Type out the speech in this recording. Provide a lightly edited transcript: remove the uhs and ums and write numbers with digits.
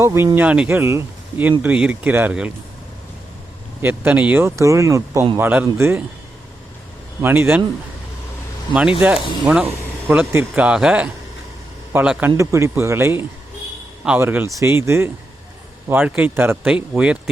விஞ்ஞானிகள் இன்று இருக்கிறார்கள். எத்தனையோ தொழில்நுட்பம் வளர்ந்து மனிதன் மனித குலத்திற்காக பல கண்டுபிடிப்புகளை அவர்கள் செய்து வாழ்க்கை தரத்தை உயர்த்தி.